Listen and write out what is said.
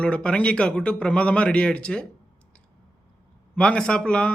நம்மளோட பரங்கிக்காய் கூட்டு பிரமாதமாக ரெடி ஆகிடுச்சு. வாங்க சாப்பிட்லாம்.